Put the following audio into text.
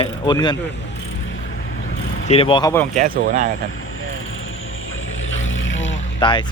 โอนเงิน ที่ได้บอกเขาบ่ต้องแกะโซ่หน้ากันท่าน โอ้ตาย.